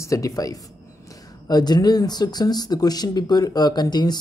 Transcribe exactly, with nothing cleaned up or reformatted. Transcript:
thirty-five. Uh, general instructions: the question paper uh, contains